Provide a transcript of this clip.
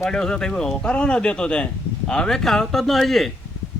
પાડ્યો છે તો હોકારો ન દેતો તે હવે કે આવતો જ ન હજી.